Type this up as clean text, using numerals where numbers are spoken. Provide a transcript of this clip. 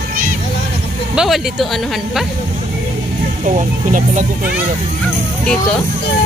Bawal dito anuhan pa? Bawal. Pinapalago ko nila. Dito?